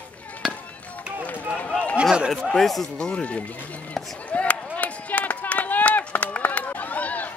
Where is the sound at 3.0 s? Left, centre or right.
Left.